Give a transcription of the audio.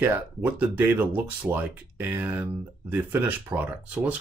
At what the data looks like and the finished product. So let's